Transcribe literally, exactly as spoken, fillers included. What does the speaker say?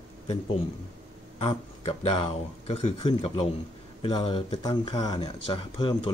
เป็นปุ่ม up กับ down ก็คือขึ้นกับลง เวลาเราไปตั้งค่าเนี่ยจะเพิ่มตัว